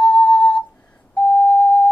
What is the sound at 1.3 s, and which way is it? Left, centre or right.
Busy signal, centre.